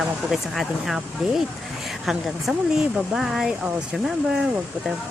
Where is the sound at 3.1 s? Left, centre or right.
Centre.